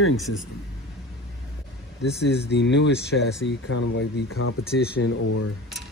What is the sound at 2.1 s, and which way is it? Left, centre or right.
Speech, left.